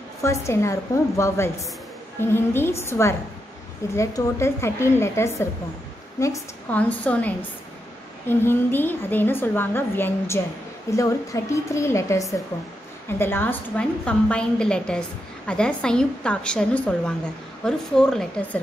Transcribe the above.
First என்ன இருக்கும்? Vowels, இன் ஹிந்தி ஸ்வர். இதில் டோட்டல் 13 லெட்டர்ஸ் இருக்கும். நெக்ஸ்ட் கான்சோனன்ட்ஸ், இன் ஹிந்தி அதை என்ன சொல்லுவாங்க? வியஞ்சன். இதில் ஒரு 33 லெட்டர்ஸ் இருக்கும். And the last one combined letters, அதை சயுக்தாக்ஷர்னு சொல்லுவாங்க. ஒரு 4 லெட்டர்ஸ்.